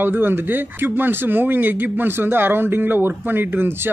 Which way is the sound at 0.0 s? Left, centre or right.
Right.